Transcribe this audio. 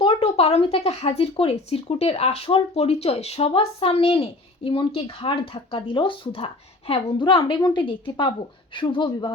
Court ও পারমিতাকে হাজির করে চিরকুটের আসল পরিচয় সবার সামনে এনে ইমনকে ঘাড় ধাক্কা দিল সুধা। হ্যাঁ বন্ধুরা, আমরা এমনটি দেখতে পাবো শুভ বিবাহ।